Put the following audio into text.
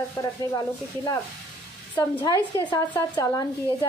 पर रखने वालों के खिलाफ समझाइश के साथ साथ चालान किए जाए।